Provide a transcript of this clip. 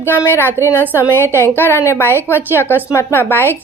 ગામે રાત્રિના સમયે ટેન્કર અને બાઇક વચ્ચે અકસ્માતમાં બાઇક.